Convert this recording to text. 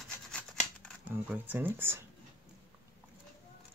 I'm grating it.